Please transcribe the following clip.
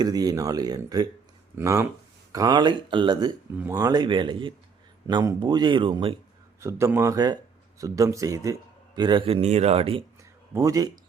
திருதியை நாள் என்று நாம் காலை அல்லது மாலை வேளையில் நம் பூஜை ரூமை சுத்தமாக சுத்தம் செய்து பிறகு நீராடி பூஜை.